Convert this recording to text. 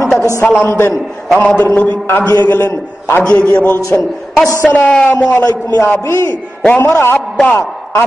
তাকে সালাম দেন। আমাদের নবী আগিয়ে গেলেন, আগিয়ে গিয়ে বলছেন, আসসালামু আলাইকুম আবি, ও আমার আব্বা।